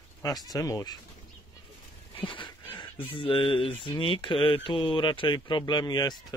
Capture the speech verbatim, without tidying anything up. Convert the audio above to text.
Masz, Cymuś. Z, znikł. Tu raczej problem jest.